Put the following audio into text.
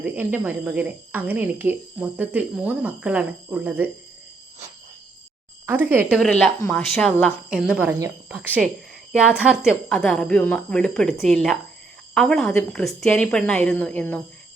എന്റെ മരുമകന്. അങ്ങനെ എനിക്ക് മൊത്തത്തിൽ 3 മക്കളാണ് ഉള്ളത്. അത് കേട്ടവരെല്ലാം മാഷാ അല്ലാ എന്ന് പറഞ്ഞു. പക്ഷേ യാഥാർത്ഥ്യം അത് അറബിയുമ്മ വെളിപ്പെടുത്തിയില്ല. അവൾ ആദ്യം ക്രിസ്ത്യാനി പെണ്ണായിരുന്നു എന്നും.